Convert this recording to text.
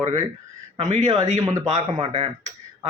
அவர்கள், நான் மீடியாவை அதிகம் வந்து பார்க்க மாட்டேன்.